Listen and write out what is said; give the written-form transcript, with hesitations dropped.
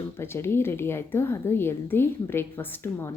ಪಚಡಿ ready ಆಯಿತು. ಅದು healthy breakfast morning.